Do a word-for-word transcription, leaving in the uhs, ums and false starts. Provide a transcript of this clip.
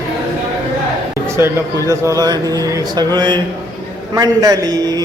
एक साईडला पूजा चालू आहे आणि सगळे मंडळी.